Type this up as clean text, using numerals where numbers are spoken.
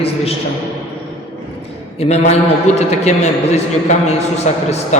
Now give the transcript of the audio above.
Прізвища. І ми маємо бути такими близнюками Ісуса Христа.